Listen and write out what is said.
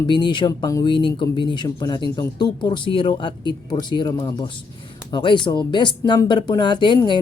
Combination, pang winning combination po natin tong 240 at 840 mga boss. Okay, so best number po natin ngayon.